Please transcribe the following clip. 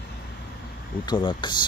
Utorak.